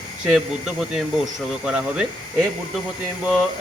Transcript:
সে বুদ্ধ প্রতিবিম্ব উৎসর্গ করা হবে। এই বুদ্ধ প্রতিবিম্ব।